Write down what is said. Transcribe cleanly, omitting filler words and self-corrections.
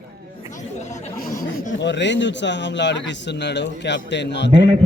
ఓ range ఉత్సాహంలో ఆడిపిస్తున్నాడు captain మాత్రం.